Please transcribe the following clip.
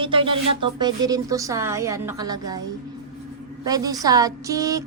Na rin na to, pwede rin to sa, ayan, nakalagay. Pwede sa cheek,